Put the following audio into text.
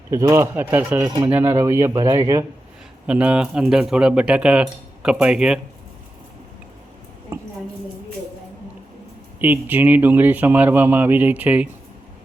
તો જો, અત્યારે સરસ મજાના રવૈયા ભરાય છે અને અંદર થોડા બટાકા કપાય છે. એક ઝીણી ડુંગળી સમારવામાં આવી રહી છે.